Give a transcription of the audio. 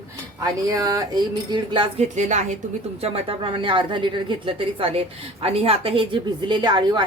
आणि हे मी 1.5 ग्लास घेतलेला आहे. तुम्ही तुमच्या मताप्रमाणे अर्धा लिटर घेतलं तरी चालेल. आणि हे आता हे जे भिजलेले आळीव आहे.